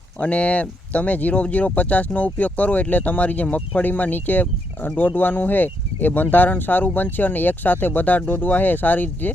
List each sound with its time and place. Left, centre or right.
0.2 s speech: left